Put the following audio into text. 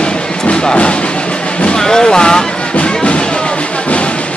Hola.